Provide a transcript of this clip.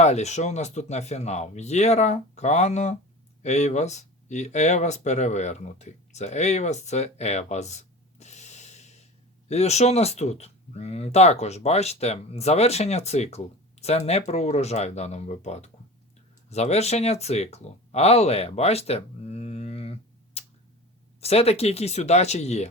Далі, що у нас тут на фінал? Єра, Кано, Ейвас і Евас перевернутий. Це Ейвас, це Еваз. І що у нас тут? Також, бачите, завершення циклу. Це не про урожай в даному випадку. Завершення циклу. Але, бачите, все-таки якісь удачі є.